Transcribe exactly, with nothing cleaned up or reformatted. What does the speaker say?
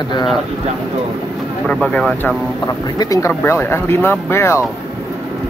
Ada berbagai macam pernak-pernik. Ini Tinkerbell ya, eh Lina Bell.